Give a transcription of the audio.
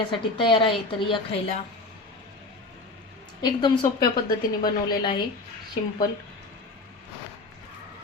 यासाठी तयार आहे, तर या खायला. एकदम सोप्या पद्धतीने बनवलेलं आहे, सिंपल.